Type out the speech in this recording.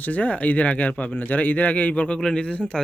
হচ্ছে যে ঈদের আগে আর পাবেন না। যারা ঈদের আগে এই বোরকাগুলো নিতেছেন তাদের।